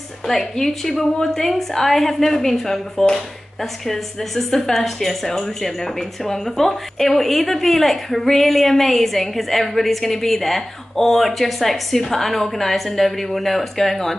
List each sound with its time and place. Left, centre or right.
0.3 s a woman's voice: centre